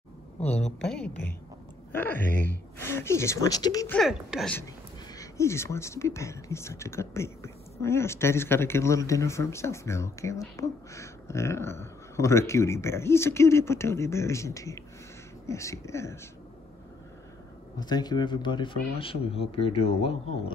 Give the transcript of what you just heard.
Little baby. Hi. He just wants to be petted, doesn't he? He just wants to be petted. He's such a good baby. Well, yes, Daddy's got to get a little dinner for himself now, okay, little boo? Yeah. What a cutie bear. He's a cutie patootie bear, isn't he? Yes, he is. Well, thank you, everybody, for watching. We hope you're doing well. Hold on.